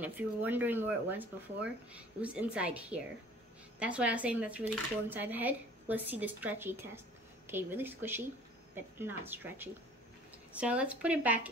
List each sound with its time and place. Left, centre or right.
0.0 s speech: centre